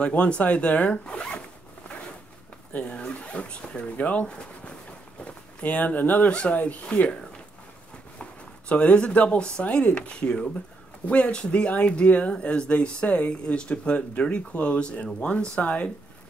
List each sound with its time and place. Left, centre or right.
0.0 s speech: left
2.8 s speech: left
8.2 s speech: left